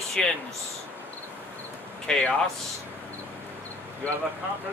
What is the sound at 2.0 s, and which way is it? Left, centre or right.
Speech, centre.